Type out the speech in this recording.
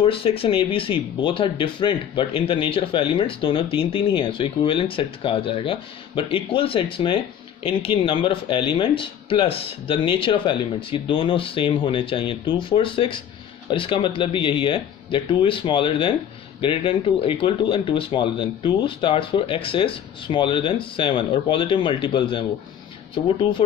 4, 6 and ABC both are different, but in the nature of elements दोनों तीन तीन ही हैं, so equivalent set कहा जाएगा। But equal sets में इनकी number of elements plus the nature of elements ये दोनों सेम होने चाहिए। 2, 4, 6, और इसका मतलब भी यही है that 2 is smaller than, greater than 2, equal to and 2 is smaller than. 2 starts for x is smaller than 7 और पॉजिटिव मल्टीपल्स हैं वो। सो वो 2, 4।